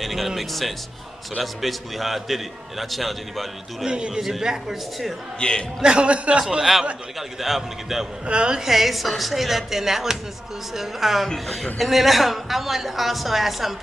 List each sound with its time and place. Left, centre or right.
0.0 s music: centre
0.4 s a man's voice: centre
3.8 s a man's voice: centre
5.4 s speech: left
5.8 s speech: right
6.6 s a man's voice: centre
8.3 s speech: right
8.5 s a man's voice: centre